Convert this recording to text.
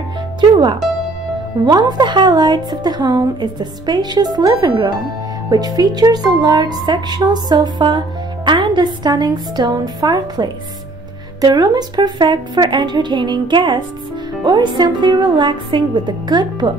throughout. One of the highlights of the home is the spacious living room, which features a large sectional sofa and a stunning stone fireplace. The room is perfect for entertaining guests or simply relaxing with a good book.